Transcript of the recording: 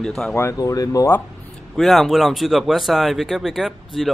Điện thoại Wiko Rainbow Up. Quý hàng vui lòng truy cập website www.